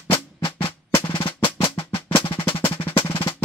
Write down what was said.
(no speech)